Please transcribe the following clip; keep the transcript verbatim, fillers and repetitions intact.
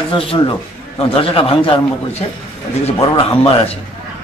দশজন লোক তখন দরজাটা ভাঙতে আরম্ভ করেছে, দেখেছি বড় বড় হাম্মার আছে।